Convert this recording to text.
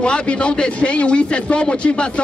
Ave, não desenho, isso é só motivação.